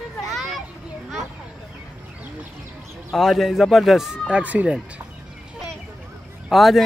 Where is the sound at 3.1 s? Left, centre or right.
Centre.